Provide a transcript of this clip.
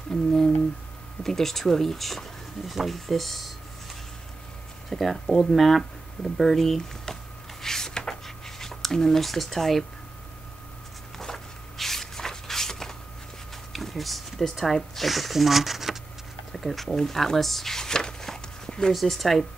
And then I think there's two of each. There's like this, it's like an old map with a birdie. And then there's this type. There's this type that just came off. It's like an old atlas. There's this type.